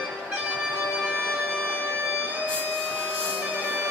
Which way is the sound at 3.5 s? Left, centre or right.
Right.